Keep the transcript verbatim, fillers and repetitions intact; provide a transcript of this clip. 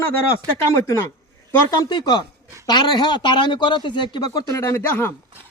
না ধরস তে কাম হইতো না। তোর কাম তুই কর, তার হ্যাঁ তার আমি করাতেছি কিবা করতো না, এটা আমি দেখাম।